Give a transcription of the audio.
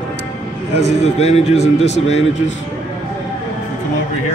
Has its advantages and disadvantages. If we come over here.